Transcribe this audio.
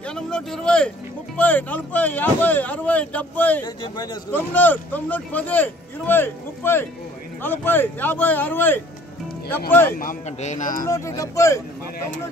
820, 30, 40, 50, 60, 70, 90, 910, 20, 30, 40, 50, 60, 70, 970, 9.